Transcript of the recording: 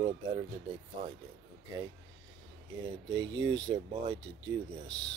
World better than they find it, okay? And they use their mind to do this.